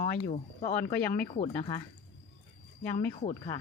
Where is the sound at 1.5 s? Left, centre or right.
Centre.